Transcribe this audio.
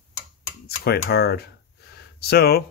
It's quite hard. So